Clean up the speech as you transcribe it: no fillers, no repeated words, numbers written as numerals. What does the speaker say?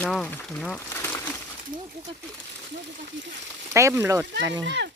น้องเนาะ เต็มรถบัดนี้